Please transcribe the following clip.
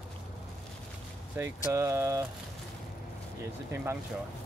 这一颗也是乒乓球。